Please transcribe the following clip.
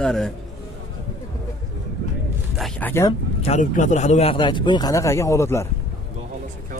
Akam, коробка, motor, ходовой haqida aytib qo'ying, qanaqa aka holatlari? Xudo xohlasa.